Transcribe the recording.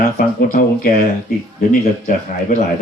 ฟังคนเฒ่าคนแก่ตี้เดี๋ยวนี้ก็จะหายไปหลาย